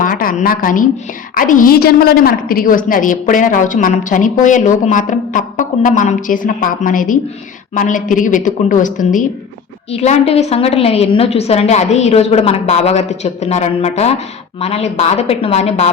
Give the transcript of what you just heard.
మాట అన్నా కానీ అది ఈ జన్మలోనే మనకు తిరిగి వస్తుంది. అది ఎప్పుడైనా రావచ్చు. మనం చనిపోయే లోపు మాత్రం తప్పకుండా మనం చేసిన పాపం అనేది మనల్ని తిరిగి వెతుక్కుంటూ వస్తుంది. ఇలాంటివి సంఘటనలు నేను ఎన్నో చూసానండి. అదే ఈరోజు కూడా మనకు బాబా గారితో చెప్తున్నారనమాట. మనల్ని బాధ పెట్టిన వారిని బాబా.